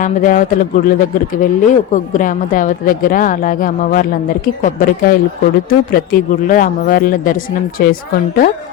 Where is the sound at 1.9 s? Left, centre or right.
Left.